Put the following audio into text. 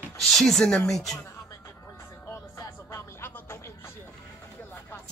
She's in the Matrix.